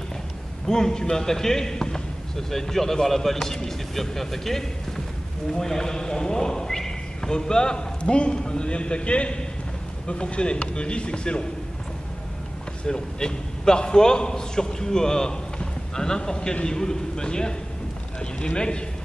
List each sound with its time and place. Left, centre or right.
0.7 s a man's voice: centre
12.8 s a man's voice: centre